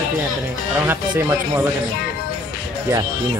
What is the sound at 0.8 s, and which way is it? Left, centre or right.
Speech, centre.